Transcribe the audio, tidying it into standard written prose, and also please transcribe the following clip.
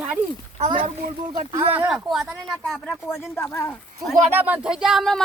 ગાડી બોલ બોલ કરતી હોય. આપણા કુવા ને ના આપણા કુવા જઈને તો આપણા તું ગોડા બંધ થઈ જા હમણાં.